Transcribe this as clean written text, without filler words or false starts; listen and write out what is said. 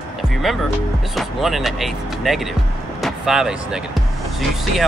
Now, if you remember, this was 1 1/8 negative, 5/8 negative. So you see how